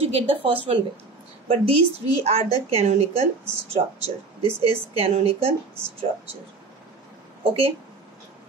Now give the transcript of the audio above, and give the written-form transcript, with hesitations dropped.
To get the first one bit. But these three are the canonical structure. This is canonical structure. Okay.